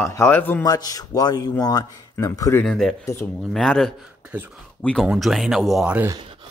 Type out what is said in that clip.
However much water you want, and then put it in there. It doesn't really matter because we going to drain the water.